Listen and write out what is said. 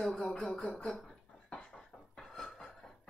Go, go, go, go, go.